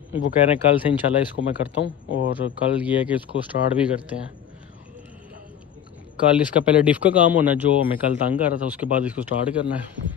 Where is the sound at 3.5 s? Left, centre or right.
Left.